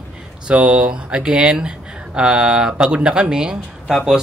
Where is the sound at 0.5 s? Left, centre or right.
Centre.